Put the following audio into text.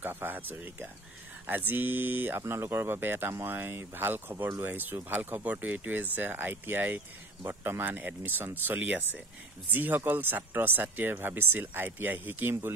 কাফা হাজৰিকা। আজি আপোনালোকৰ বাবে এটা মই ভাল খবৰ লৈ আহিছোঁ। ভাল খবৰটো এইটোৱে যে ITI বৰ্তমান এডমিশ্যন চলি আছে। যিসকল ছাত্ৰ ছাত্ৰীয়ে ভাবিছিল ITI শিকিম বুলি।